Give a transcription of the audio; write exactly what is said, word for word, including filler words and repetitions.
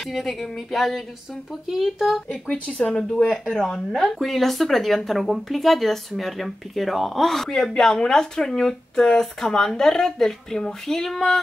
Si vede che mi piace giusto un pochino. E qui ci sono due Ron. Quelli là sopra diventano complicati, adesso mi arrampicherò. Qui abbiamo un altro Newt Scamander del primo film.